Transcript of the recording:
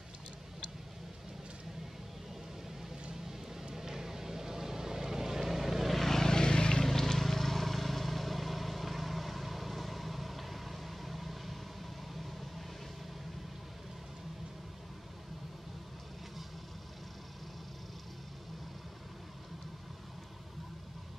(no speech)